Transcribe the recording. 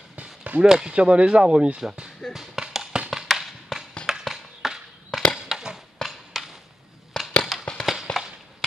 Oula, tu tires dans les arbres, Miss, là.